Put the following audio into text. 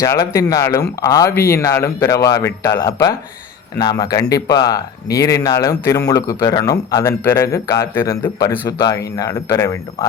ஜலத்தினாலும் ஆவியினாலும் பிறவாவிட்டால். அப்போ நாம் கண்டிப்பாக நீரினாலும் திருமுழுக்கு பெறணும், அதன் பிறகு காத்திருந்து பரிசுத்த ஆவியினாலும் பெற வேண்டும்.